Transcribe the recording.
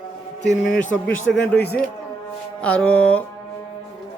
3 minute 24 second হয়েছে। আরও।